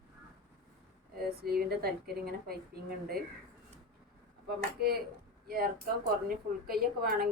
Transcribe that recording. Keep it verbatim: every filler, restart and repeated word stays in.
സ്ലീവിന്റെ തലക്കൽ ഇങ്ങനെ പൈപ്പിംഗ് ഉണ്ട്. അപ്പോൾ നമുക്ക് ഇറക്കം കുറഞ്ഞ് ഫുൾ കൈയൊക്കെ വേണമെങ്കിൽ.